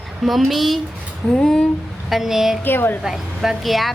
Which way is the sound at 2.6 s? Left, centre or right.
Left.